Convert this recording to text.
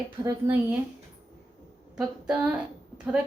फरक नाही आहे, फक्त फरक.